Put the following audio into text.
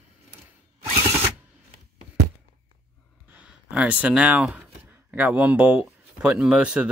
Alright, so now I got one bolt putting most of